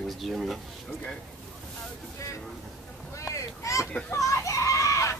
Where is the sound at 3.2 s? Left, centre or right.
Left.